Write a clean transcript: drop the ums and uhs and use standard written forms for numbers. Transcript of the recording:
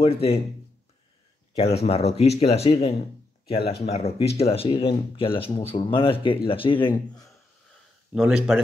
Fuerte, que a los marroquíes que la siguen, que a las marroquíes que la siguen, que a las musulmanas que la siguen, no les parece.